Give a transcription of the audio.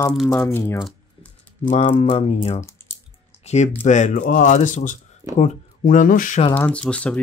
Mamma mia. Mamma mia. Che bello. Oh, adesso posso, con una nonchalance posso aprire.